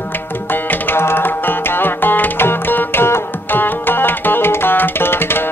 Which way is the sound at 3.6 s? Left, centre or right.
Left.